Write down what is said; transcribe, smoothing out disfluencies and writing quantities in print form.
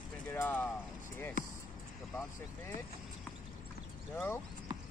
Bring it out. Yes. Go bounce a bit. Zo.